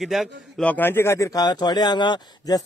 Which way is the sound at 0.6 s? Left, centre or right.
Left.